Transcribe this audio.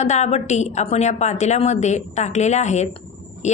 डाळबट्टी आपण या पातेल्यामध्ये टाकलेल्या आहेत.